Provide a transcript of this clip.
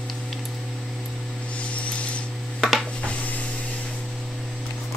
(no speech)